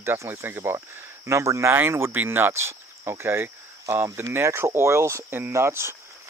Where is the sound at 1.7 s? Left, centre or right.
Right.